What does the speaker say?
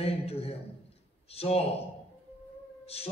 Saying to him, Saul,